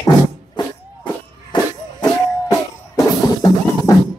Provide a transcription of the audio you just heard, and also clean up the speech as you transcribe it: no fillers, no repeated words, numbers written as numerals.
(no speech)